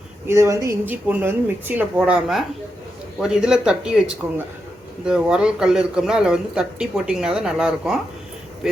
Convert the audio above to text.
இதை வந்து இஞ்சி பூண்டு வந்து மிக்சியில் போடாமல் ஒரு இதில் தட்டி வச்சுக்கோங்க. இந்த உரல் கல் இருக்கோம்னா அதில் வந்து தட்டி போட்டிங்கன்னா தான் நல்லாயிருக்கும்.